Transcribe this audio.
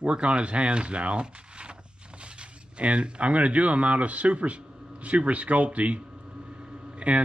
Work on his hands now. And I'm going to do them out of Super Sculpey. And